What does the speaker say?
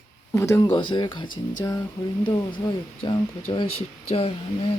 모든 것을 가진 자. 고린도후서 6장 9절 10절. 아멘.